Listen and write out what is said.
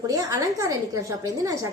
கூடிய அலங்கார் ஹேண்டிகிராஃப்ட் ஷாப்லேருந்து நான்.